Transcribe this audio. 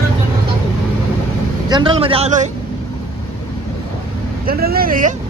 General मध्ये आलोय. General नाही रे हे.